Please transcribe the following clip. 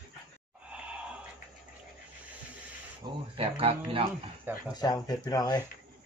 โอ้แซ่บครับพี่น้อง แซ่บครับ แซ่บเผ็ดพี่น้องเอ้ย